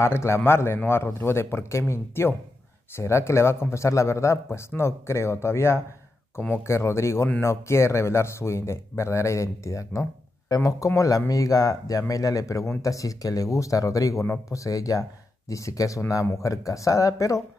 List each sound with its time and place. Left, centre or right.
0.0 s speech: left